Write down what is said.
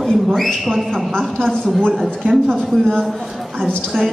Im Boxsport verbracht hast, sowohl als Kämpfer früher, als Trainer.